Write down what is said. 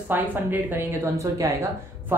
500 करेंगे तो आंसर क्या आएगा?